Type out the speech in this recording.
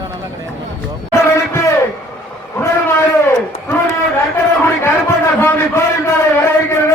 முதல் மாடு சூரியன் நங்கரகுடி கருப்பண்ண சுவாமி கோயில் காலை வர இருக்கிறது.